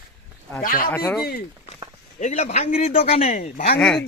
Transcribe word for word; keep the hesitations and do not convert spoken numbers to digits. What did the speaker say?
আচ্ছা, আঠারো। এগুলা ভাঙ্গির দোকানে, ভাঙ্গির।